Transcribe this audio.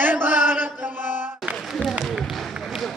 Bharat.